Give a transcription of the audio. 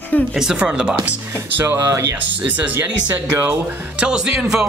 It's the front of the box. So, yes, it says Yeti Set Go. Tell us the info,